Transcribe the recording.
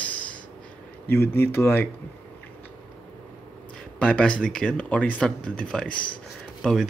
You would need to like bypass it again or restart the device. But with